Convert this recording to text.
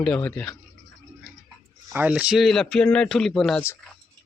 होत्या. आयला शेळीला पेन नाही ठेवली पण आज.